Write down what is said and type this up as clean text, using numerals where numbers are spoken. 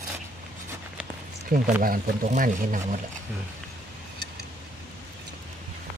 เครื่องกันว่ากันฝนตกมานี่เห็นหนังหมดแล้ว